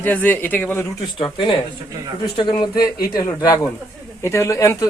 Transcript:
এটা যে এটাকে বলে রুট স্টক, তাই না? রুট স্টকের মধ্যে এটা হলো ড্রাগন, এটা হলো।